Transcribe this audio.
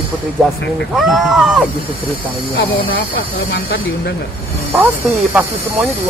Putri Jasmine. Ah, gitu ceritanya. Ah, mohon maaf, Pak, kalau mantan diundang nggak? Pasti, pasti semuanya.